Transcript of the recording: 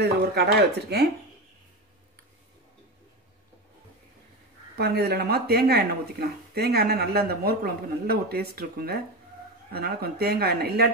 இதில் ஒரு கடாயை வச்சுருக்கேன் பாருங்கள். இதில் நம்ம தேங்காய் எண்ணெய் ஊற்றிக்கலாம். தேங்காய் எண்ணெய் நல்லா அந்த மோர் குழம்புக்கு நல்ல ஒரு டேஸ்ட் இருக்குங்க. அதனால் கொஞ்சம் தேங்காய் எண்ணெய் இல்லாட்டி.